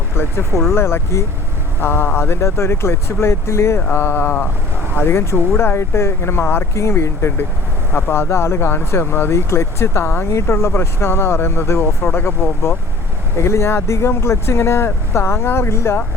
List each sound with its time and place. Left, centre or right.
0.1 s speech: left
3.9 s speech: left
7.9 s speech: left
13.4 s speech: left